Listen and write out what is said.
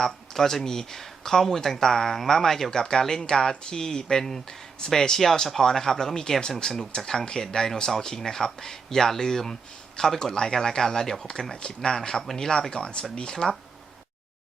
ก็จะมีข้อมูลต่างๆ มากมายเกี่ยวกับการเล่นการ์ดที่เป็น special เฉพาะนะครับ แล้วก็มีเกมสนุกๆ จากทางเพจ Dinosaur King นะครับ อย่าลืมเข้าไปกดไลค์กันละกัน แล้วเดี๋ยวพบกันใหม่คลิปหน้านะครับ วันนี้ลาไปก่อน สวัสดีครับ